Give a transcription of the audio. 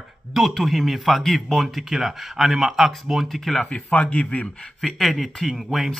do to him, him forgive Bounty Killer, and him a ask Bounty Killer fi forgive him fi anything weh him